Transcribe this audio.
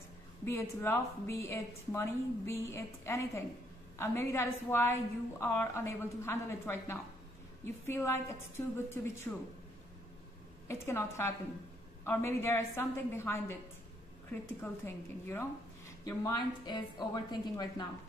Be it love, be it money, be it anything. And maybe that is why you are unable to handle it right now. You feel like it's too good to be true. It cannot happen. Or maybe there is something behind it. Critical thinking, you know? Your mind is overthinking right now.